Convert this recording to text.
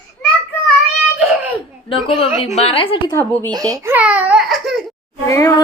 नको मम्मी, मारायसाठी थांबू मी इथे.